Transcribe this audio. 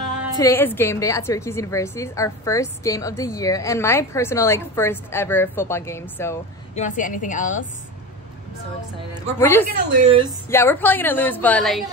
Today is game day at Syracuse University. It's our first game of the year and my personal like first ever football game. So you want to say anything else? I'm so excited. We're probably gonna lose. Yeah, we're probably gonna lose, but like.